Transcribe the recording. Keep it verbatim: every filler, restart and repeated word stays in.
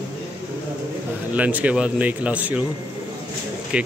Lunch के बाद नई क्लास शुरू। केक।